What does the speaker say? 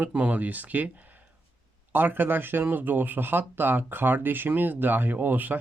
Unutmamalıyız ki arkadaşlarımız da olsa, hatta kardeşimiz dahi olsa.